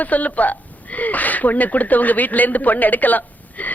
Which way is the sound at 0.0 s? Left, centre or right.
Left.